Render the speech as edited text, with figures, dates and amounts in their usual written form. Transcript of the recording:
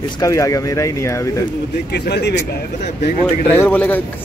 इसका भी आ गया, मेरा ही नहीं आया अभी तक। किस्मत ही बेकार है। वो ड्राइवर बोलेगा।